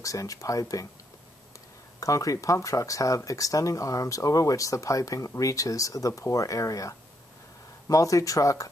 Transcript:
6-inch piping. Concrete pump trucks have extending arms over which the piping reaches the pour area. Multitruck